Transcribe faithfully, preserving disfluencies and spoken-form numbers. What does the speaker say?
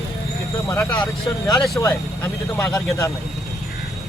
तिथं मराठा आरक्षण मिळाल्याशिवाय आम्ही तिथं माघार घेणार नाही.